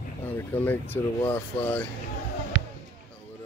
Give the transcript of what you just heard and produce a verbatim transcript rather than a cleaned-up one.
How to connect to the Wi-Fi.